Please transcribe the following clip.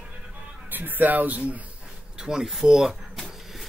2024.